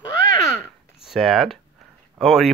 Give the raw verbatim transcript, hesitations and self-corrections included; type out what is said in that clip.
Sad. Oh, are you